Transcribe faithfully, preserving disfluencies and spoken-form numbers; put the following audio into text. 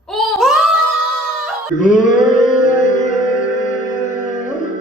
오!